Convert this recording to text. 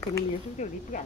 그놈 녀석들.